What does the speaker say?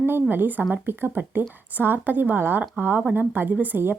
Online வழி சமர்ப்பிக்கப்பட்டு சார்பதிவாளரால் ஆவணம் பதிவு செய்யப்படும்.